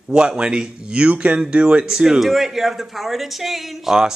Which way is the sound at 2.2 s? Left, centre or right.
Centre.